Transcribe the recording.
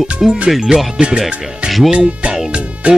O melhor do Brega, João Paulo, o